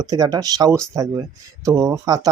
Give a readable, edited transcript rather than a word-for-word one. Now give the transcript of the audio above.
থেকে একটা সাহস থাকবে। তো আর।